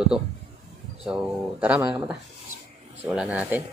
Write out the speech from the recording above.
So tara mga kamata, simulan na natin.